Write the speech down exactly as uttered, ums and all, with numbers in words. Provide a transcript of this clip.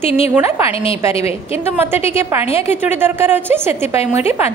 ତିନି ଗୁଣା ପାଣି ନେଇପାରିବେ, କିନ୍ତୁ ମୋତେ ଟିକେ ପାଣିଆ ଖେଚୁଡ଼ି ଦରକାର ଅଛି, ସେଥିପାଇଁ ମୁଁ ଏଠି।